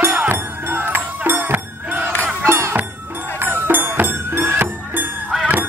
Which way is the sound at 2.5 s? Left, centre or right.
Right.